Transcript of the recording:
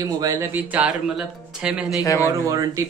ये मोबाइल अभी 4 मतलब 6 महीने की और वारंटी।